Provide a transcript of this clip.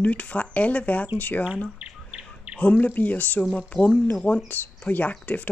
Nyt fra alle verdens hjørner. Humlebier summer brummende rundt på jagt efter.